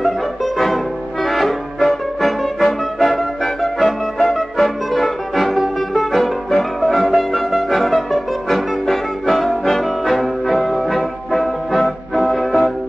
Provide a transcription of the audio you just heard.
(no speech)